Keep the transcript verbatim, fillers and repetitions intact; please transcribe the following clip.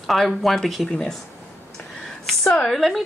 I won't be keeping this. So let me